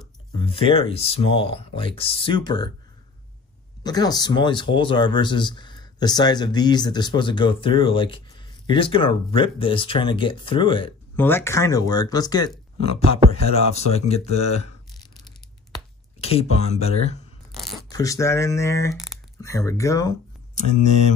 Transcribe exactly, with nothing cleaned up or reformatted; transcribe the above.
Very small, like super. Look at how small these holes are versus the size of these that they're supposed to go through. Like, you're just gonna rip this trying to get through it. Well, that kind of worked. Let's get, I'm gonna pop her head off so I can get the cape on better. Push that in there. There we go. And then